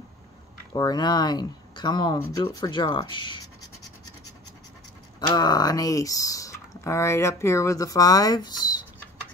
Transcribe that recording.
Or a 9. Come on, do it for Josh. An ace. All right, up here with the fives.